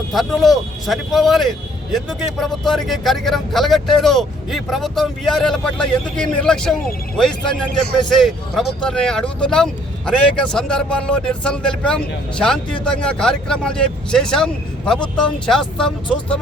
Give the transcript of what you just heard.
తండ్రులు చనిపోవాలి. ఎందుకు ఈ ప్రభుత్వానికి కనికరం కలగట్లేదు? ఈ ప్రభుత్వం వీఆర్ఏల పట్ల ఎందుకు ఈ నిర్లక్ష్యం వహిస్తుందని చెప్పేసి ప్రభుత్వాన్ని అడుగుతున్నాం. అనేక సందర్భాల్లో నిరసనలు తెలిపాం, శాంతియుతంగా కార్యక్రమాలు చేశాం. ప్రభుత్వం చేస్తాం చూస్తాం.